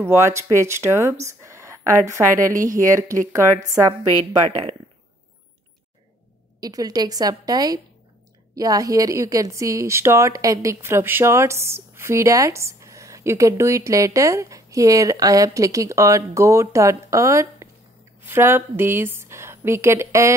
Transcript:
Watch page terms, and finally here click on submit button. It will take some time. Yeah, here you can see start earning from shorts, feed ads. You can do it later. Here I am clicking on go turn on. From this we can